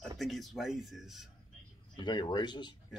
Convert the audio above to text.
I think it raises. You think it raises? Yeah.